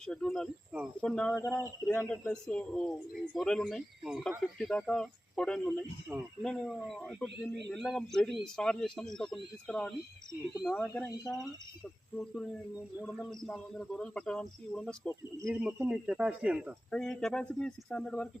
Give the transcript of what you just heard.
Shed ఉండాలి. ఇప్పుడు నా దగ్గర 300+ గొర్రెలు ఉన్నాయి, ఒక 50 దాకా పొడేళ్ళు ఉన్నాయి. నేను ఇప్పుడు దీన్ని మెల్లగా బ్రీడింగ్ స్టార్ట్ చేసినాము, ఇంకా కొన్ని తీసుకురావాలి. ఇప్పుడు నా దగ్గర ఇంకా ఒక 200-300 నుంచి 400 గొర్రెలు పట్టడానికి కూడా స్కోప్ ఉంది. మీది మొత్తం మీ కెపాసిటీ ఎంత? ఈ కెపాసిటీ 600 వరకు.